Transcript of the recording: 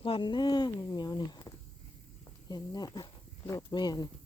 วันนะนี่เหมียวเนี่ย เห็นแล้ว ลูกแม่เนี่ย